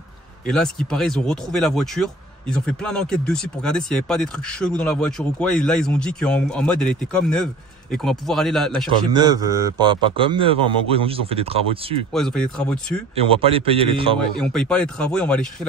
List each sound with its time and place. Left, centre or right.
0.5 s speech: centre
9.1 s a man's voice: centre
12.1 s speech: centre
13.3 s a man's voice: centre
14.4 s speech: centre